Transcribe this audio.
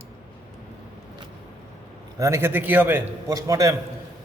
রানীক্ষেতে কি হবে? পোস্টমর্টেম।